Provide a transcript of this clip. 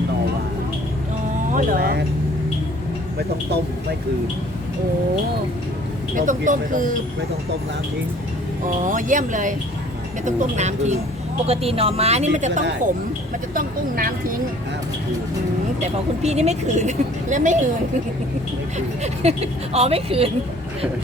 หน่อหวาน อ๋อเหรอ แรงไม่ต้องต้มไม่คืน โอ้ไม่ต้องต้มคือ ไม่ต้องต้มน้ำทิ้ง อ๋อเยี่ยมเลย ไม่ต้องต้มน้ำทิ้ง ปกติหน่อไม้นี่มันจะต้องขม มันจะต้องต้มน้ำทิ้ง ห้ามคืน แต่ของคุณพี่นี่ไม่คืน และไม่คืน ไม่คืน อ๋อไม่คืน